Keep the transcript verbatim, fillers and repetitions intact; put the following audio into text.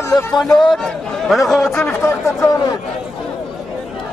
לפנות, אנחנו רוצים לפתוח את הצומת.